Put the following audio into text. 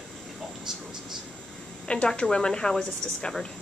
in multiple sclerosis. And Dr. Wimmen, how was this discovered?